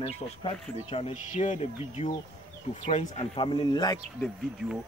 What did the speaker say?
Subscribe to the channel, share the video to friends and family, like the video.